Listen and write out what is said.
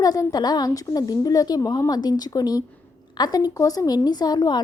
అతని తల ఆంచుకున్న దిండులోకే మొహం దించుకొని అతని కోసం ఎన్నిసార్లు.